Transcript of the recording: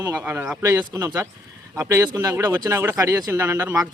Apply చేసుకున్నాం sir. Apply చేసుకున్నా కూడా వచ్చినా కూడా కట్ చేసింది అని అన్నారు. మాకు.